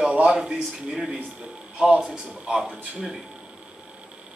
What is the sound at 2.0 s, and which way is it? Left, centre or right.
Speech, centre.